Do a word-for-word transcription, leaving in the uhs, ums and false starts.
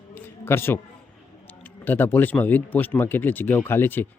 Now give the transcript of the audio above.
કરશો તથા પોલીસમાં વિવિધ પોસ્ટમાં કેટલી જગ્યાઓ ખાલી છે.